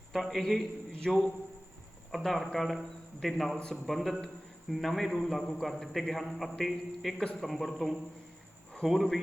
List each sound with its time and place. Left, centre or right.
0.1 s a man's voice: centre